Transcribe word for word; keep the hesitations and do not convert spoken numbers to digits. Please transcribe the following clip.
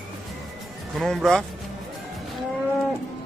Кунун рафт.